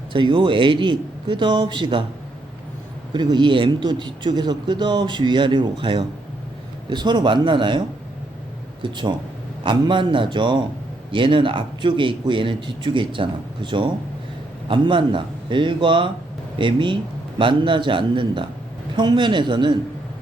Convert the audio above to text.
자, 요 L이 끝없이 가. 그리고 이 M도 뒤쪽에서 끝없이 위아래로 가요. 근데 서로 만나나요? 그쵸? 안 만나죠. 얘는 앞쪽에 있고 얘는 뒤쪽에 있잖아. 그죠? 안 만나. L과 M이 만나지 않는다. 평면에서는.